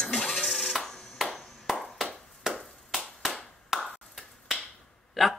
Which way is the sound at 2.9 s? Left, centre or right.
Centre.